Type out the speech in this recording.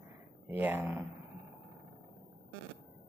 yang.